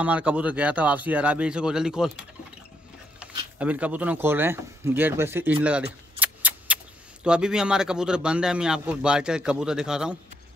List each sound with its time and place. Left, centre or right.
0.0 s speech: centre